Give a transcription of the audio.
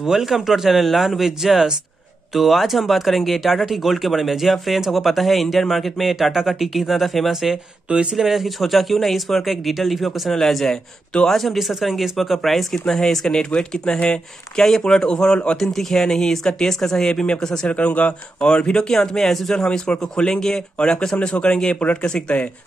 Welcome to our channel learn with just. तो आज हम बात करेंगे टाटा टी गोल्ड के बारे में। जी हाँ फ्रेंड्स, आपको पता है इंडियन मार्केट में टाटा का टी कितना ज़्यादा फेमस है, तो इसलिए मैंने सोचा क्यों ना इस प्रोडक्ट का एक डिटेल रिव्यू आपके सामने लाया जाए। तो आज हम डिस्कस करेंगे इस प्रोडक्ट का प्राइस कितना है, इसका नेट वेट कितना है, क्या ये product overall authentic है या नहीं, इसका टेस्ट कैसा है, ये भी मैं आपके साथ शेयर करूंगा। और वीडियो के अंत में एज यूजुअल हम इस प्रोडक्ट को खोलेंगे और आपके सामने शो करेंगे ये प्रोडक्ट कैसे दिखता है।